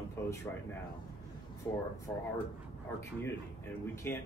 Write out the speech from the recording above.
Post right now for our community, and we can't.